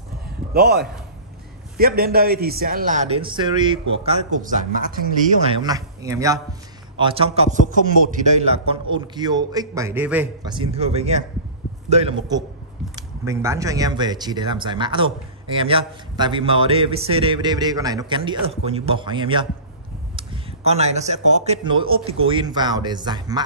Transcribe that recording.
Rồi, tiếp đến đây thì sẽ là đến series của các cục giải mã thanh lý của ngày hôm nay anh em nhá. Ở trong cặp số 01 thì đây là con Onkyo X7DV. Và xin thưa với anh em, đây là một cục mình bán cho anh em về chỉ để làm giải mã thôi anh em nhá. Tại vì MD với CD với DVD con này nó kén đĩa rồi, coi như bỏ anh em nhá. Con này nó sẽ có kết nối optical in vào để giải mã.